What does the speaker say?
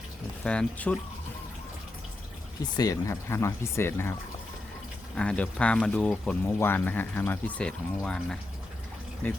แฟนชุด พิเศษนะครับฮานอยพิเศษนะครับ เดี๋ยวพามาดูผลเมื่อวานนะฮะฮานอยพิเศษของเมื่อวานนะ เลข